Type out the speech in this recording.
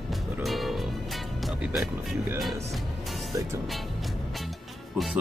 But I'll be back in a few, guys. Stay tuned. What's